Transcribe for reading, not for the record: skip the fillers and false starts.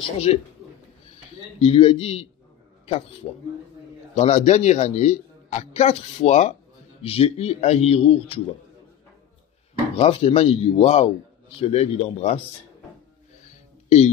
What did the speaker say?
Changé. Il lui a dit 4 fois. Dans la dernière année, à 4 fois, j'ai eu un hirour tchouva. Rav Steinman, il dit waouh, il se lève, il embrasse. Et il